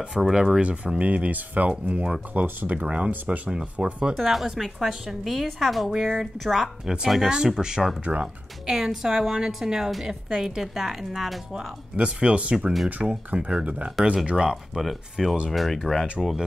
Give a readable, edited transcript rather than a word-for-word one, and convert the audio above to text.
For whatever reason, for me, these felt more close to the ground, especially in the forefoot. So that was my question. These have a weird drop. It's like a super sharp drop. And so I wanted to know if they did that in that as well. This feels super neutral compared to that. There is a drop, but it feels very gradual.